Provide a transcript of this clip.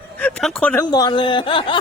ทั้งคนทั้งบอลเลย